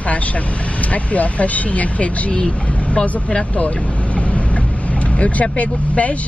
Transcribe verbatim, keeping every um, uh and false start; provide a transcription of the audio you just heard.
Faixa. Aqui, ó, a faixinha que é de pós-operatório. Eu tinha pego bege.